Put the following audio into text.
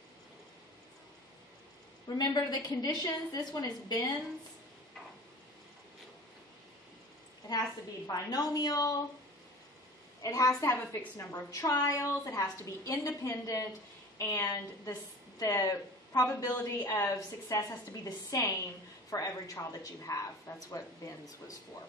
Remember the conditions. This one is bins. It has to be binomial. It has to have a fixed number of trials. It has to be independent, and the probability of success has to be the same for every trial that you have. That's what bins was for.